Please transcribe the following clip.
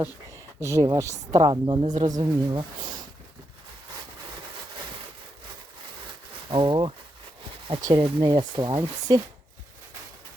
Жив, аж странно, незрозуміло. О, очередні сланці.